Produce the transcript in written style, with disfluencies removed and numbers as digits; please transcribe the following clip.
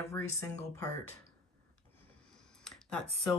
Every single part. That's so